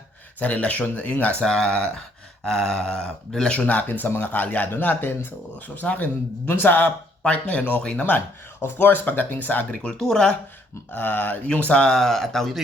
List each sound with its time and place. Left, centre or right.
0.3 s speech: left
1.4 s speech: centre
3.5 s speech: left
3.8 s a man's voice: left
5.6 s a man's voice: left
6.5 s a man's voice: left
7.3 s speech: left
8.6 s speech: left
10.0 s speech: centre
10.9 s a man's voice: left
11.7 s speech: centre